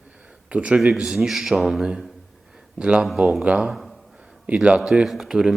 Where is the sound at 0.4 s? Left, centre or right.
Right; by 1.8 s centre.